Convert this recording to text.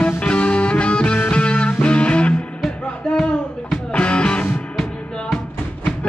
He's a bit brought down because, well, you know.